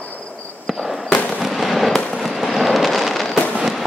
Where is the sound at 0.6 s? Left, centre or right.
Centre.